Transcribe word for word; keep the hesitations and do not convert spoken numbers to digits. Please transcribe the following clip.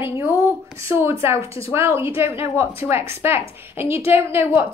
Your swords out as well. You don't know what to expect, and you don't know what